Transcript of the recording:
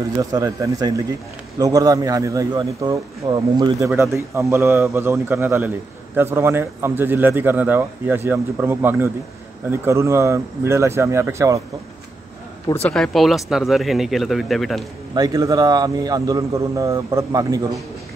Sir आहेत, त्यांनी सांगितले की लवकरच आम्ही हा निर्णय घेऊ आणि तो मुंबई विद्यापीठातही अंमलबजावणी करण्यात आलेली आहे. त्याचप्रमाणे आमच्या जिल्ह्यातही करण्यात यावा ही अशी आमची प्रमुख मागणी होती आणि करून मिळेल अशी आम्ही अपेक्षा बाळगतो. पुढचं काय पाऊल असणार जर हे नाही केलं तर विद्यापीठाने? नाही केलं तर आम्ही आंदोलन करून परत मागणी करू.